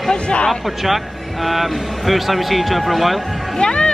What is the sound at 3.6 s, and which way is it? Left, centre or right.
Speech, left.